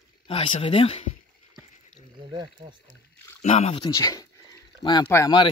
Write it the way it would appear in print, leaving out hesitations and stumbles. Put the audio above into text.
Hai să vedem. N-am avut în ce. Mai am paia mare.